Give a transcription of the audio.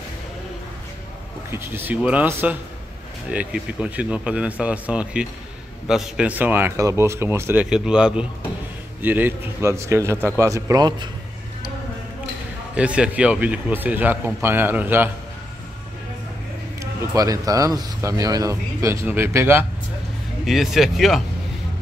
O kit de segurança. E a equipe continua fazendo a instalação aqui da suspensão ar. Aquela bolsa que eu mostrei aqui do lado direito, do lado esquerdo já está quase pronto. Esse aqui é o vídeo que vocês já acompanharam já do 40 anos. O caminhão ainda o cliente não veio pegar. E esse aqui, ó,